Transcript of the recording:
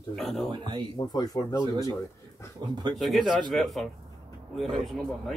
I know. 1.8. 1.4 million, sorry. It's a good advert for Warehouse Number 9.